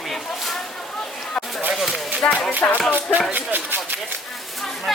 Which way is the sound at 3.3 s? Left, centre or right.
Right.